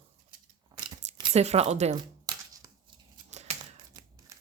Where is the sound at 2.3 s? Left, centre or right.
Centre.